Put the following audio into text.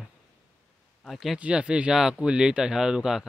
Aqui a gente já fez já a colheita já do cacau.